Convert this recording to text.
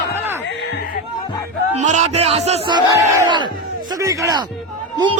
मराठे असंच सहकार्य करणार सगळीकडे. मुंबई.